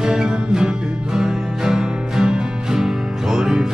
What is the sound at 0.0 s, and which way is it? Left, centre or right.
Music, centre.